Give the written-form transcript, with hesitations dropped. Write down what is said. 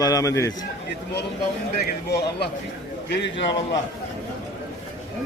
Allah rahmet eylesin. Yetim oğlum da onun bereketi bu. Allah veriyor Cenab-ı Allah.